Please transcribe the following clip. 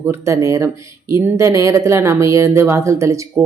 முகூர்த்த நேரம். இந்த நேரத்தில் நம்ம எழுந்து வாசல் தெளித்து.